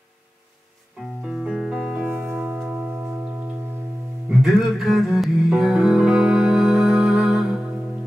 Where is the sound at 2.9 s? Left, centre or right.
Right.